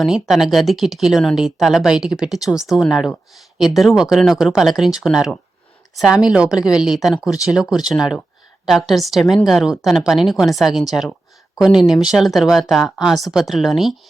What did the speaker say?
తన గది కిటికీలో నుండి తల బయటికి పెట్టి చూస్తూ ఉన్నాడు. ఇద్దరూ ఒకరినొకరు పలకరించుకున్నారు. శామీ లోపలికి వెళ్లి తన కుర్చీలో కూర్చున్నాడు. డాక్టర్ స్టెమెన్ గారు తన పనిని కొనసాగించారు. కొన్ని నిమిషాల తరువాత ఆసుపత్రిలోని